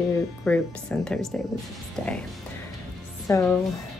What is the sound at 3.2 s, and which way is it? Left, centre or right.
Speech, centre.